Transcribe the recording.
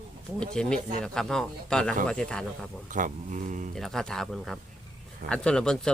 ปูเชมินี่แหละครับเฮาตอนหลังอธิษฐานนะครับผม ครับ นี่แหละคาถาเพิ่นครับ อันส่วนละเพิ่น